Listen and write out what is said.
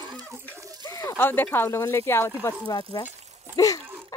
अब देखाओ लोगन लेके आवत ही बथुआ अथुआ।